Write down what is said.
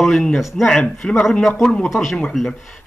للناس. نعم، في المغرب نقول مترجم محلف.